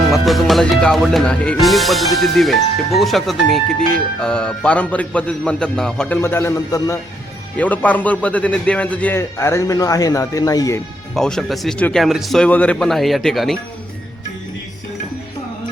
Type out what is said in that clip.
महत्त्वाचं मला जे काय आवडलं ना, हे युनिक पद्धतीचे दिवे. हे बघू शकता तुम्ही किती पारंपरिक पद्धती म्हणतात ना, हॉटेलमध्ये आल्यानंतर ना एवढं पारंपरिक पद्धतीने दिव्यांचं जे अरेंजमेंट आहे ना, ते नाही आहे. पाहू शकता, CCTV कॅमेऱ्याची सोय वगैरे पण आहे या ठिकाणी.